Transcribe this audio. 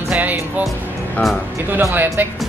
Saya info. Itu udah ngeletek.